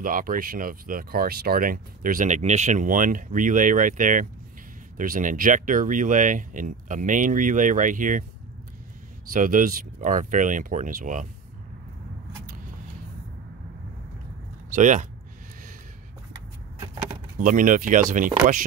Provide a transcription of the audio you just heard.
The operation of the car starting. There's an ignition one relay right there. There's an injector relay and a main relay right here. So those are fairly important as well. So yeah, let me know if you guys have any questions.